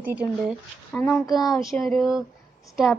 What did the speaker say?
എത്തിയിട്ടുണ്ട്. അത് നമുക്ക് ആവശ്യം ഒരു.